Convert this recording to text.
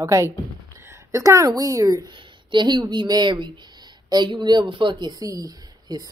Okay? It's kind of weird that he would be married and you never fucking see his.